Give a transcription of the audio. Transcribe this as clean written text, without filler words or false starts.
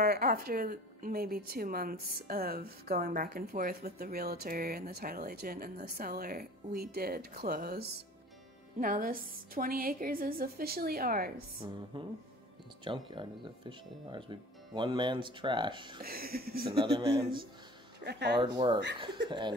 After maybe 2 months of going back and forth with the realtor and the title agent and the seller, we did close. Now this 20 acres is officially ours. Mm-hmm. This junkyard is officially ours. One man's trash is another man's hard work and